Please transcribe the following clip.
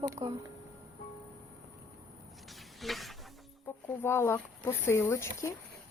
Пока. Пакувала посилочки.